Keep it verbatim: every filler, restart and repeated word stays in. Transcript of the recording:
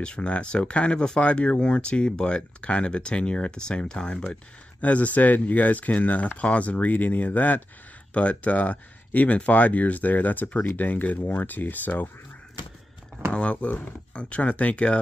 From that. So kind of a five-year warranty, but kind of a ten-year at the same time. But as I said, you guys can uh, pause and read any of that. But uh, even five years there, that's a pretty dang good warranty. So I'll, I'm trying to think. Uh,